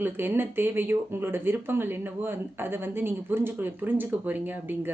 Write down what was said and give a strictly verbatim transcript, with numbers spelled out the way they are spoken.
உங்களுக்கு என்ன தேவையோ, உங்களோட விருப்பங்கள் என்னவோ அதை வந்து நீங்கள் புரிஞ்சுக்க புரிஞ்சுக்க போகிறீங்க அப்படிங்கிற.